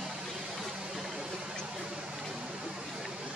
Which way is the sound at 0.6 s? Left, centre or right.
Centre.